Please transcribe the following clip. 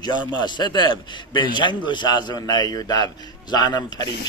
Cama sedef, bê çeng û saz û ney û def, zanim perî.